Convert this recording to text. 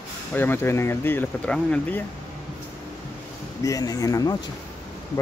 Obviamente vienen el día, y los que trabajan el día vienen en la noche.